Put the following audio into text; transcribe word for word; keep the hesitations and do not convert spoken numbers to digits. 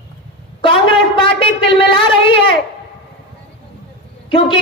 Congress party तिलमिला रही है क्योंकि।